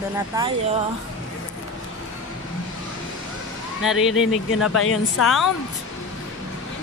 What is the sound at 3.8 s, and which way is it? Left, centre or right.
Speech, centre.